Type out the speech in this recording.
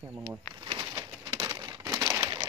Nha mọi người.